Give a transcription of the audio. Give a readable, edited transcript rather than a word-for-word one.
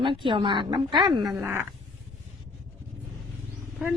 มาเคี้ยวหมากนำกันนั่นล่ะ เพิ่น